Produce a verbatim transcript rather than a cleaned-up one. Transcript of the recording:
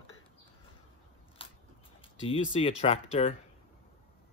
Do you see a tractor?